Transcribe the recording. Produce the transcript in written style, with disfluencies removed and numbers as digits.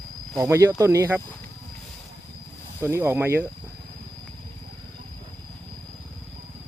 ออกมาเยอะต้นนี้ครับ ต้นนี้ออกมาเยอะ